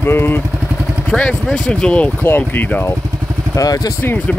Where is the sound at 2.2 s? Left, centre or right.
Left.